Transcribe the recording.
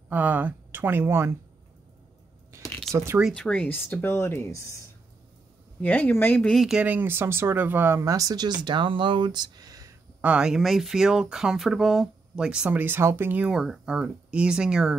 21. So 3 3, stabilities. Yeah, you may be getting some sort of messages, downloads. You may feel comfortable, like somebody's helping you or easing your